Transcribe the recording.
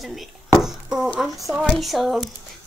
I'm sorry, so.